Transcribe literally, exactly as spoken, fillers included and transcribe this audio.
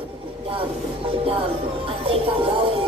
Dumb, dumb. I think I'm going.